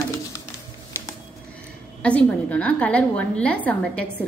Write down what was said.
மாதிரி அசியூம் பண்ணிட்டோம்னா கலர் ஒன்ல சம் வெர்டெக்ஸ்.